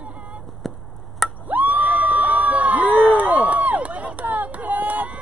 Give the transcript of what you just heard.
Yeah! Way to go, kid!